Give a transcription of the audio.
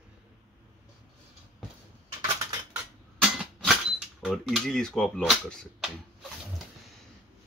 और इजीली इसको आप लॉक कर सकते हैं।